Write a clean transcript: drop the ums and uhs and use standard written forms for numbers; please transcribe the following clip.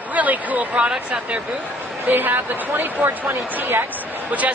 Really cool products at their booth. They have the 2420TX, which has